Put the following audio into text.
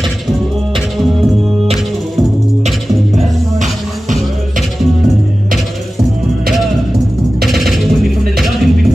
Ooh, the best one and the worst one, worst one. You were with me from the jump, even before.